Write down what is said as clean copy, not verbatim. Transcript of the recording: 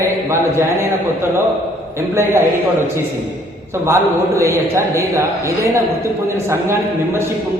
వాళ్ళు జాయిన్ అయిన కొత్తలో ఎంప్లాయీగా ఐడి కార్డు వచ్చేసింది. సో వాళ్ళు ఓటు వేయచ్చా, లేదా ఏదైనా గుర్తింపు పొందిన సంఘానికి మెంబర్షిప్?